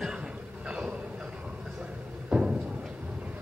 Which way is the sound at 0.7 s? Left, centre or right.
Centre.